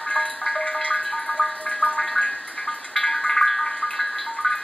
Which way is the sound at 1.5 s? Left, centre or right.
Left.